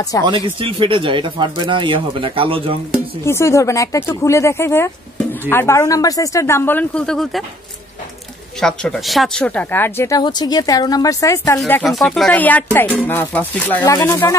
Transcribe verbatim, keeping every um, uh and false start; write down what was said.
আচ্ছা, অনেক স্টিল ফেটে যায়, এটা ফাটবে না, ইয়ে হবে না, কালো জং কিছুই ধরবে না। একটা একটু খুলে দেখাই ভাইয়া। আর বারো নাম্বার সাইজটার দাম বলেন খুলতে খুলতে। সাতশো টাকা। সাতশো টাকা। আর যেটা হচ্ছে গিয়ে তেরো নাম্বার সাইজ, তাহলে দেখেন কতটা এয়ার টাইট। না, প্লাস্টিক লাগানোর কারণে।